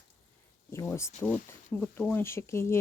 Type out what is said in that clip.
І ось тут бутончики є.